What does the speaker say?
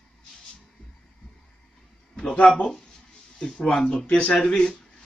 Lo tapo y cuando empiece a hervir,